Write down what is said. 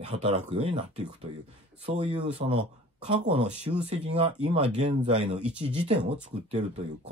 働くようになっていくという、そういうその過去の集積が今現在の一時点を作っているという。